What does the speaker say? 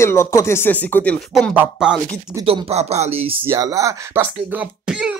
Lòt, kote sesi, kote lòt. Bon, m pa pale, pito m pa pale isi a la, paske gen anpil.